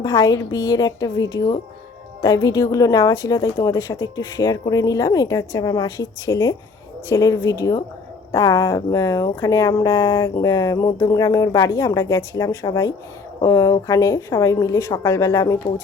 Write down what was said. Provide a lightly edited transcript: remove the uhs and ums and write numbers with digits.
ভাইয়ের বিয়ের একটা ভিডিও, তাই ভিডিওগুলো নেওয়া ছিল, তাই তোমাদের সাথে একটু শেয়ার করে নিলাম। এটা হচ্ছে আমার মাসির ছেলের ভিডিও। তা ওখানে আমরা মধ্যমগ্রামে ওর বাড়ি, আমরা গেছিলাম সবাই ওখানে সবাই মিলে। সকালবেলা আমি পৌঁছে।